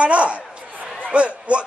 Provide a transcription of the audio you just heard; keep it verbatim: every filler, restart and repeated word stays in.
Why not? What? What?